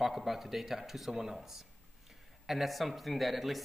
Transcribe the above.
Talk about the data to someone else. And that's something that at least